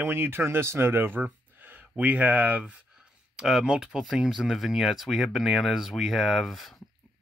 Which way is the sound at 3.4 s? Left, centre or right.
Centre.